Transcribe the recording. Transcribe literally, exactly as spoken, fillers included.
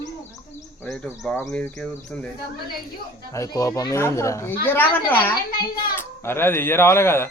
ఇటు బావ మీదకే ఉరుతుంది. అది కోపం మీద ఉందిరా. అరే అది ఇయ్య రావాలి కదా.